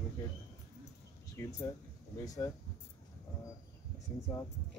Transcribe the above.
Advocate Shakeel sir, Umesh sir, Singh Saheb.